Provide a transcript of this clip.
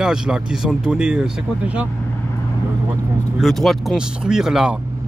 Là, qu'ils ont donné, c'est quoi déjà? Le droit de construire. Le droit de construire là.